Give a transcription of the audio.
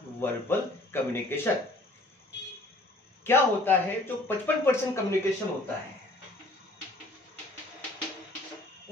Verbal communication. क्या होता है, जो 55% कम्युनिकेशन होता है।